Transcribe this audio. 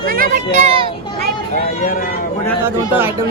पुण्याचा दोन आयटम.